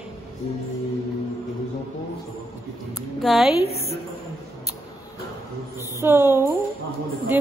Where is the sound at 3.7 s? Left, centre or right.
Centre.